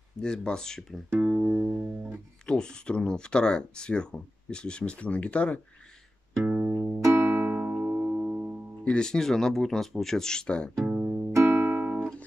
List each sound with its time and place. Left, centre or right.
0.2 s speech: centre
1.1 s music: right
1.4 s music: right
2.4 s speech: centre
6.4 s music: right
6.7 s music: right
7.2 s music: right
8.8 s speech: centre
10.9 s music: right
11.1 s music: right